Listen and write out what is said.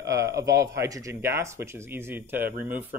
evolve hydrogen gas, which is easy to remove from